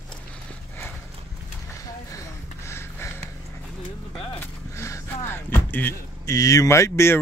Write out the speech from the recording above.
You might be a